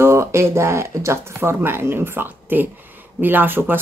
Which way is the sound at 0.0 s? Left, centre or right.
Right.